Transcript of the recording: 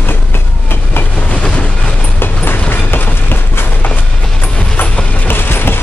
(no speech)